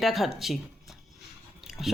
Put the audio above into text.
এটা খাচ্ছি।